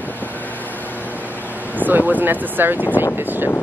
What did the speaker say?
So it was necessary to take this trip.